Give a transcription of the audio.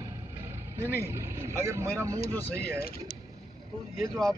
नहीं, अगर मेरा मुंह जो सही है तो ये जो आप।